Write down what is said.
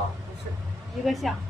不是，一个像。